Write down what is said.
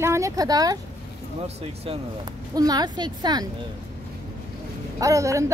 Ne kadar? Bunlar 80 lira. Bunlar 80. Evet. Aralarında.